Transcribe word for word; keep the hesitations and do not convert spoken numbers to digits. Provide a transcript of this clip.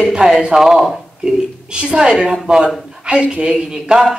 센터에서 그 시사회를 한번 할 계획이니까.